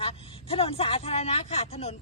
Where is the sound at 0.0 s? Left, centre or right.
Left.